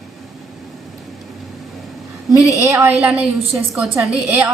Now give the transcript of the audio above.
మీరు ఏ ఆయిల్ అయినా యూజ్ చేసుకోవచ్చు అండి. ఏ